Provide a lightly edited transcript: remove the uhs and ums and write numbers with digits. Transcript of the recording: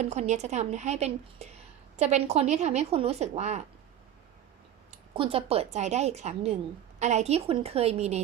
คนนี้จะเป็นคนที่ทำให้คุณรู้สึกว่า คุณจะเปิดใจได้อีกครั้งหนึ่ง อะไรที่คุณเคยมีใน